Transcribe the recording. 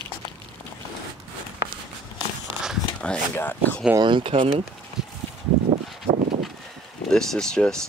I got corn coming. This is just